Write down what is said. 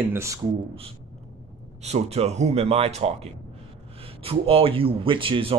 In the schools. So to whom am I talking? To all you witches.